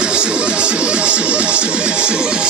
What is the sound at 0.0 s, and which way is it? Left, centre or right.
Music, centre.